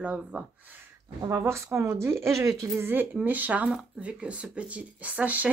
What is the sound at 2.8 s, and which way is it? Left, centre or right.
Speech, right.